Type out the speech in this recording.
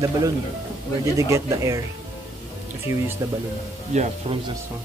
The balloon, where did you get the air? If you use the balloon? Yeah, from this one.